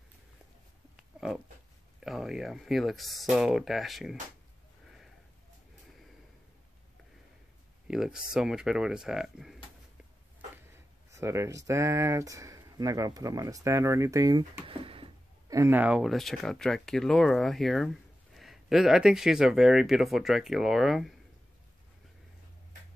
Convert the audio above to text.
Oh yeah, he looks so dashing. He looks so much better with his hat. So there's that. I'm not going to put him on a stand or anything. And now let's check out Draculaura here. I think she's a very beautiful Draculaura.